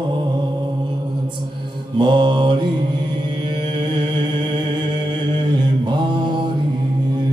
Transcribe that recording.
Մարիե, Մարիե։